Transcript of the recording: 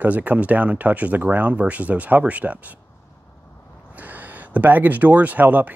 because it comes down and touches the ground versus those hover steps. The baggage doors held up